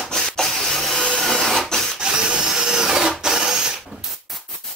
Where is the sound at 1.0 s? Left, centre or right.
Centre.